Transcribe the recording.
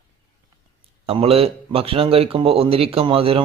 നമ്മൾ ഭക്ഷണം കഴിക്കുമ്പോൾ ഒന്നിരിക്ക മധുരം.